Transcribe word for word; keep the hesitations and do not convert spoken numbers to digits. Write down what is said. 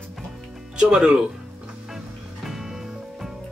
Coba dulu.